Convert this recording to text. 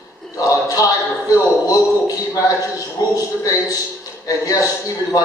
Tiger, Phil, local key matches, rules debates, and yes, even my